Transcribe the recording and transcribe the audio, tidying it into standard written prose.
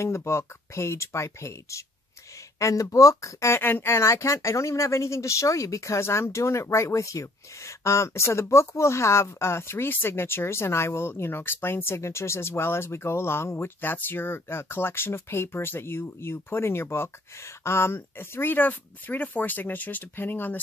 The book page by page. And the book, and I don't even have anything to show you because I'm doing it right with you. So the book will have 3 signatures, and I will, you know, explain signatures as well as we go along, which that's your collection of papers that you put in your book. Three to four signatures, depending on the